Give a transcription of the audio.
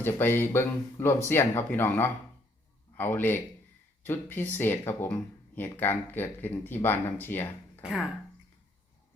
จะไปเบิ้งร่วมเซียนครับพี่น้องเนาะ เอาเลขชุดพิเศษครับผม เหตุการณ์เกิดขึ้นที่บ้านน้ำเชียครับ ค่ะ